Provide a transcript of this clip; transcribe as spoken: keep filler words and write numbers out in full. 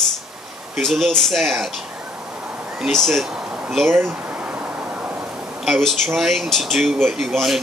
He was a little sad. And he said, "Lord, I was trying to do what you wanted.